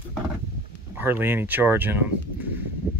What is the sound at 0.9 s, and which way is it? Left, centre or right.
Speech, centre.